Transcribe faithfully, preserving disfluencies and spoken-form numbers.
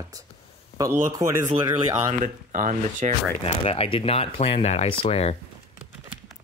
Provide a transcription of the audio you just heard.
But look what is literally on the on the chair right now. That I did not plan that, I swear.